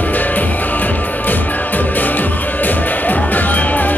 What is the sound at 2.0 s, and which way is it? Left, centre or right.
Music, left.